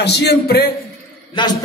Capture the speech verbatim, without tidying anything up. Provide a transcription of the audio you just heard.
Siempre las